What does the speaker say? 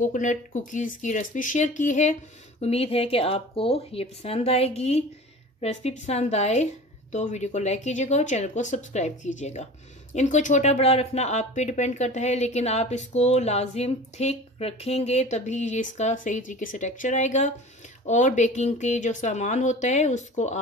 Coconut cookies की recipe share की है। उम्मीद है कि आपको ये पसंद आएगी। रेसिपी पसंद आए तो वीडियो को लाइक कीजिएगा और चैनल को सब्सक्राइब कीजिएगा। इनको छोटा बड़ा रखना आप पे डिपेंड करता है, लेकिन आप इसको लाजिम थिक रखेंगे तभी ये इसका सही तरीके से टेक्सचर आएगा। और बेकिंग के जो सामान होता है उसको।